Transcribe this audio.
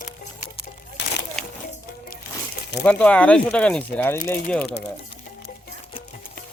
ওখান তো 250 টাকা নিচ্ছে, আর ইলে ইয়ে টাকা।